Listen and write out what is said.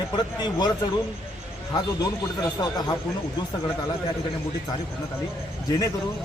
परत ती वर चढून हा जो 2 कोटीचा रस्ता होता हा पूर्ण उद्ध्वस्त करण्यात आला. त्या ठिकाणी मोठी चारी खोदण्यात आली, जेणेकरून.